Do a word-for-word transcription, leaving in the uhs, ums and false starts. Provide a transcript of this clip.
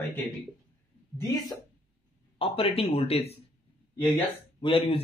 K B. These operating voltage areas we are using.